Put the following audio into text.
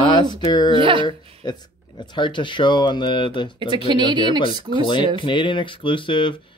Blaster. Yeah. It's hard to show on the It's a Canadian here, exclusive. Canadian exclusive.